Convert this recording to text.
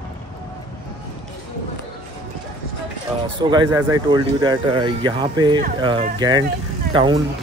So guys, as I told you that यहाँ पे Ghent town.